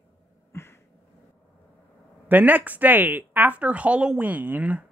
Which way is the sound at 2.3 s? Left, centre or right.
Right.